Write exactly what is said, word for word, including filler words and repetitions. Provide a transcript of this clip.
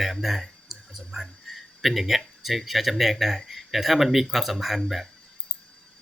มได้ความสัมพันธ์เป็นอย่างเงี้ยใช้ใช้จำแนกได้ แต่ถ้ามันมีความสัมพันธ์แบบ